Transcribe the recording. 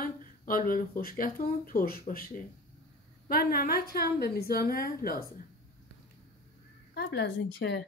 آلبالو خشکتون ترش باشه و نمک هم به میزان لازم. قبل از اینکه.